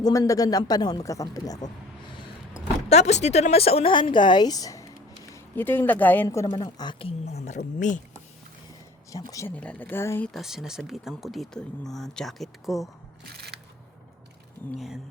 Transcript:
Gumanda-ganda ang panahon, magkakamping ako. Tapos dito naman sa unahan, guys, dito yung lagayan ko naman ng aking mga marumi. Diyan ko siya nilalagay. Tapos sinasabitan ko dito yung mga jacket ko. Yan.